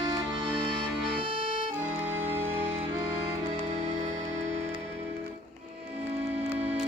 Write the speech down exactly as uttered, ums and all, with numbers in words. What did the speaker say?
(no speech)